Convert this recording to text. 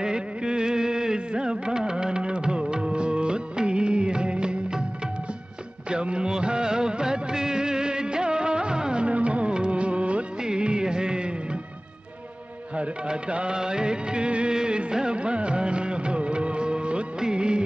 एक ज़बान होती है, जब मोहब्बत जवान होती है, हर अदा एक ज़बान होती।